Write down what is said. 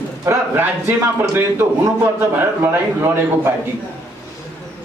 र राज्यमा प्रतिनिधित्व हुनुपर्छ भनेर लडाइँ लडेको पार्टी।